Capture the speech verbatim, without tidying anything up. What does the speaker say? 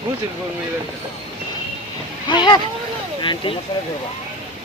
হ্যাঁ।